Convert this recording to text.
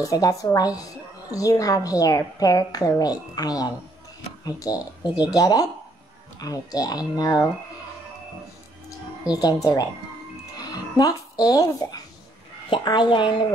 So that's why you have here perchlorate ion. Okay, did you get it? Okay, I know you can do it. Next is the ion.